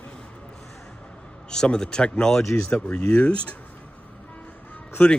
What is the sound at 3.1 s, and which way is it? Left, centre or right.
Speech, left.